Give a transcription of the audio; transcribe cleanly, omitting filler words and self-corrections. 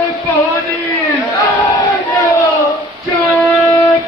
Bhavani! Jai.